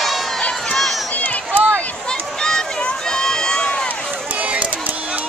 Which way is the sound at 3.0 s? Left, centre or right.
Centre.